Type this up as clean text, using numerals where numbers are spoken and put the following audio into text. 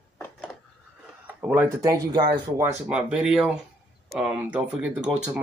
I would like to thank you guys for watching my video. Don't forget to go to